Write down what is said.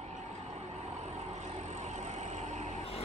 (no speech)